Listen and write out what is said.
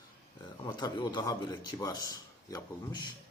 Ama tabii o daha böyle kibar yapılmış.